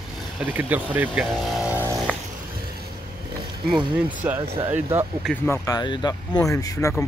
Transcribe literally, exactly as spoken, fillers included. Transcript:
هذه كدير خريب كاع. المهم ساعة سعيدة وكيف ما القاعدة. المهم شفناكم.